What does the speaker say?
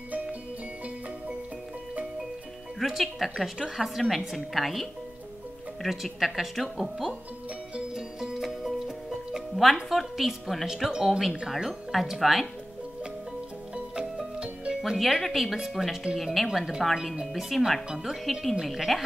ರುಚಿಗೆ ತಕ್ಕಷ್ಟು ಹಸಿರು ಮೆಣಸಿನ್ಕಾಯಿ, ರುಚಿಗೆ ತಕ್ಕಷ್ಟು ಉಪ್ಪು, 1/4 ಟೀ ಸ್ಪೂನಷ್ಟು ಓವಿನ ಕಾಳು, ಅಜ್ವಾಯಿನ್, ಒಂದು 2 ಟೇಬಲ್ ಸ್ಪೂನಷ್ಟು ಎಣ್ಣೆ ಒಂದು ಬಾಣಲಿನ ಬಿಸಿ ಮಾಡಿಕೊಂಡು ಹಿಟ್ಟಿನ ಮೇಲ್ಗಡೆ.